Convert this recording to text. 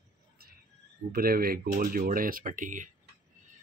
उभरे हुए गोल जोड़ हैं इस पट्टी के।